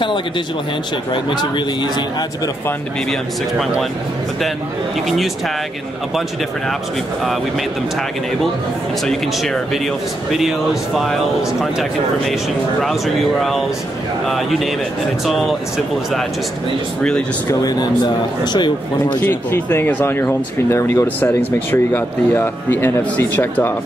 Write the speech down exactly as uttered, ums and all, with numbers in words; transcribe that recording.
Kind of like a digital handshake, right? It makes it really easy. It adds a bit of fun to B B M six point one. But then you can use Tag in a bunch of different apps. We've, uh, we've made them tag enabled, and so you can share video, videos, files, contact information, browser U R Ls, uh, you name it. And it's all as simple as that. Just really just go in and uh, I'll show you one more and key, example. Key thing is on your home screen there, when you go to settings, make sure you got the, uh, the N F C checked off.